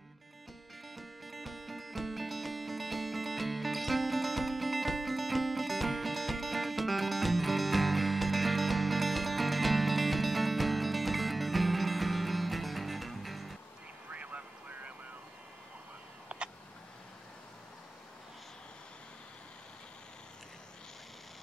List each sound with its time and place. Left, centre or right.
0.9 s music: centre
14.1 s vehicle: right
16.3 s a sound: right